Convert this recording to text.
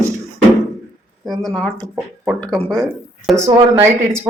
இது வந்து நாட்டு பொட்டுக்கம்பு. சோறு நைட் இடிச்சு.